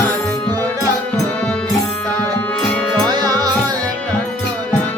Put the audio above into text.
Gauranga Nitai, Dayal প্রাণ।